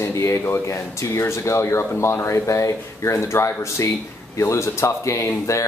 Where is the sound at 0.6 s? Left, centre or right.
Left.